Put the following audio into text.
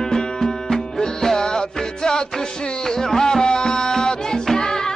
باللافتات والشعارات.